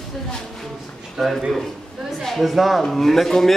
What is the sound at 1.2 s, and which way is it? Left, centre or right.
Speech, centre.